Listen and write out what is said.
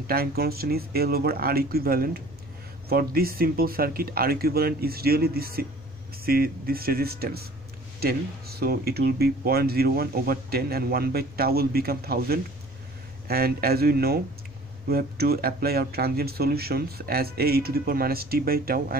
Time constant is L over R equivalent. For this simple circuit, R equivalent is really this resistance 10, so it will be 0.01 over 10, and 1 by tau will become 1000. And as we know, we have to apply our transient solutions as A e to the power minus t by tau.